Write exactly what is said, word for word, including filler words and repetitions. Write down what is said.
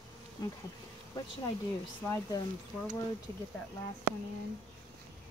Okay, what should I do? Slide them forward to get that last one in?